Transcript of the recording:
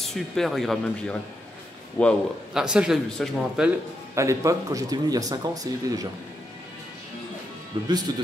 Super agréable même, je dirais. Waouh. Ah, ça je l'ai vu, ça je m'en rappelle. À l'époque, quand j'étais venu il y a 5 ans, ça y était déjà. Le buste de